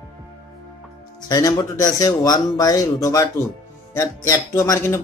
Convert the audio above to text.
4 নম্বৰটোতে আছে 1 বাই root over 2। ইয়াত একটো আমাৰ কিন্তু।